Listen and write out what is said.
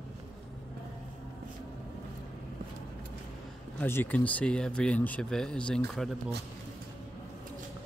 As you can see, every inch of it is incredible.